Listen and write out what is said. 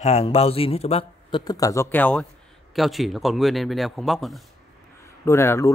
Hàng bao zin hết cho bác, tất cả do keo ấy, keo chỉ nó còn nguyên nên bên em không bóc nữa. Đôi này là đôi.